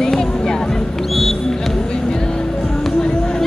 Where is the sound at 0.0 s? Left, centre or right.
Centre.